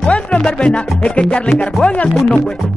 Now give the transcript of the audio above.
Encuentro en verbena, hay que echarle carbón a alguno pues.